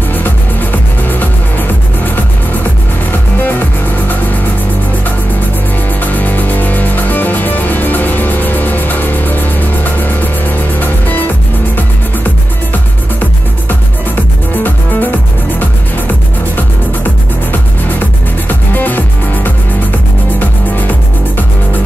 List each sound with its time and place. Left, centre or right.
0.1 s music: left
5.9 s music: left
13.7 s music: left
18.5 s music: left